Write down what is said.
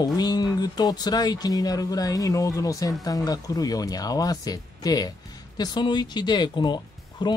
ウイングと辛い位置になるぐらいにノーズの先端が来るように合わせて、で、その位置でこのフロン